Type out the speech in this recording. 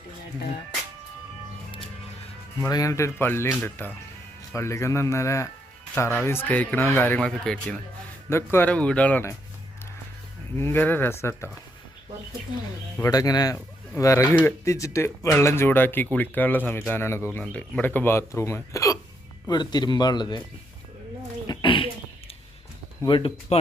ഇവിടെ ഇങ്ങനെ ഒരു പള്ളി ഉണ്ട് കേട്ടോ. പള്ളിക്കൊന്ന് ഇന്നലെ തറാവി നിസ്കരിക്കണതും കാര്യങ്ങളൊക്കെ കേട്ടിരുന്നു. ഇതൊക്കെ ഓരോ വീടുകളാണ്. ഭയങ്കര രസം കേട്ടോ. ഇവിടെ ഇങ്ങനെ വിറക് കത്തിച്ചിട്ട് വെള്ളം ചൂടാക്കി കുളിക്കാനുള്ള സംവിധാനമാണ് തോന്നുന്നുണ്ട്. ഇവിടെയൊക്കെ ബാത്റൂം, ഇവിടെ തിരുമ്പാനുള്ളത്, വെടുപ്പാണ്.